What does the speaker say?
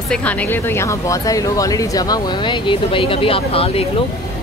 खाने के लिए तो यहाँ बहुत सारे लोग ऑलरेडी जमा हुए हुए हैं। ये दुबई का भी आप हाल देख लो।